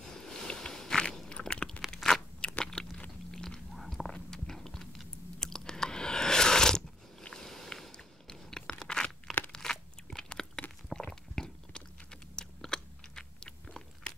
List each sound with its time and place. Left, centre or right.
0.0 s a sound: centre
2.1 s crunch: centre
2.6 s biting: centre
3.3 s chewing: centre
9.5 s crunch: centre
10.9 s chewing: centre